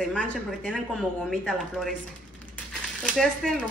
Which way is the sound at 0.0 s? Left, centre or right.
Centre.